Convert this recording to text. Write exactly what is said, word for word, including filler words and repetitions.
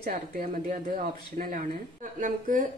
ചേർത്തിയാൽ മതി, അത് ഓപ്ഷണലാണ്. നമുക്ക്.